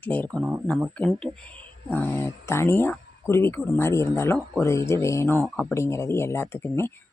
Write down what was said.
இருக்கணும். நமக்குன்ட்டு தனியாக குருவிக்கூடு மாதிரி இருந்தாலும் ஒரு இது வேணும் அப்படிங்கிறது எல்லாத்துக்குமே.